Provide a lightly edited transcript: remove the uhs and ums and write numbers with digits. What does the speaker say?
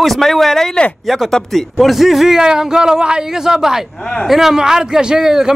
Ismay weelay leh yako tabti. War CV-gaaga Hankoolo waxaa iiga soo baxay inaan mucaaradkaa sheegaydo.